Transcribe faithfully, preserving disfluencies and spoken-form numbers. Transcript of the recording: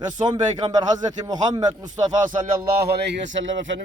Ve son peygamber Hazreti Muhammed Mustafa sallallahu aleyhi ve sellem Efendimiz.